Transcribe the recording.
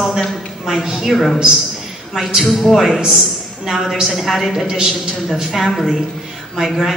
Call them my heroes, my two boys. Now there's an added addition to the family, my